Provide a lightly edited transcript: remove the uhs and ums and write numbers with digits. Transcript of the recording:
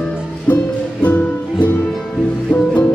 (no speech)